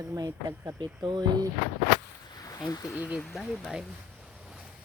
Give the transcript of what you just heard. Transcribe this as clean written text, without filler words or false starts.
May tagkapitoy. Ay ti igid, bye-bye.